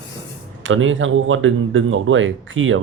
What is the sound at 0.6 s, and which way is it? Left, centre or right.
Speech, right.